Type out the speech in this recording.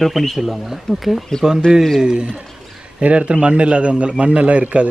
Hydroponics சொல்லுவாங்க. இப்போ வந்து நிறைய இடத்துல மண் இல்லாதவங்க, மண்ணெல்லாம் இருக்காது.